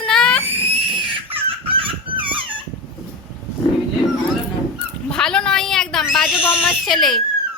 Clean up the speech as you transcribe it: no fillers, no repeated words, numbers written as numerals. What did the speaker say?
না, ভালো নয় একদম, বাজে বম্মার ছেলে।